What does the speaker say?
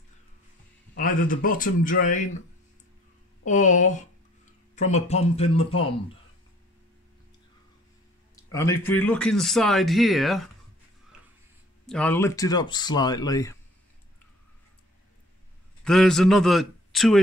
Either the bottom drain or from a pump in the pond. And if we look inside here, I'll lift it up slightly. There's another 2